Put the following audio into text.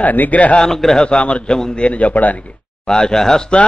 నిగ్రహానుగ్రహ సామర్థ్యం ఉంది అని చెప్పడానికి. పాశహస్త.